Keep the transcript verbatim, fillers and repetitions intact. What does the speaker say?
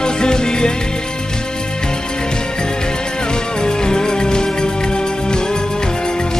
In the air.